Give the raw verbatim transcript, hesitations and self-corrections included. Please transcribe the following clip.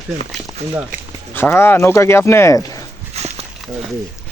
হ্যাঁ, নৌকা কি আপনার?